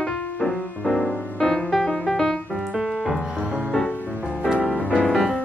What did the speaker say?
(no speech)